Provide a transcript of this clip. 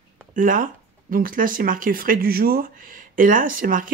Là, donc là, c'est marqué frais du jour. Et là, c'est marqué